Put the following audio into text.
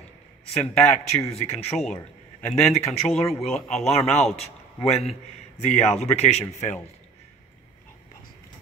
sent back to the controller, and then the controller will alarm out when the lubrication failed.